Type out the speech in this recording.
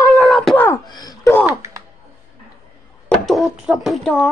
Toi.